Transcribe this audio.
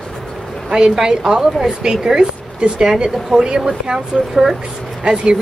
I invite all of our speakers to stand at the podium with Councillor Perks as he